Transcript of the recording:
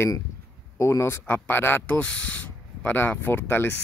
En unos aparatos para fortalecer.